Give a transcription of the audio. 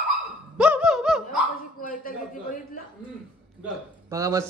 कशी वैताग किती बघितलं. बघा मस्त.